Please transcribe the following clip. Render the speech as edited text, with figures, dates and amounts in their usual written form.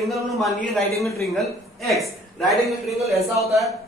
हम लोग मान लिए right angle triangle x। Right angle triangle ऐसा होता है।